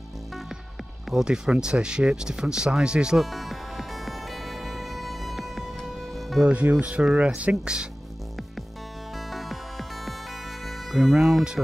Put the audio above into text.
All different shapes, different sizes, look. Those used for sinks. Going round, so